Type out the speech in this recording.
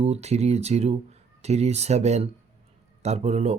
23037, তারপর হলো।